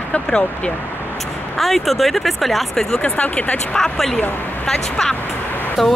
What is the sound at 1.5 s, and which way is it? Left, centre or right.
A woman's voice, centre.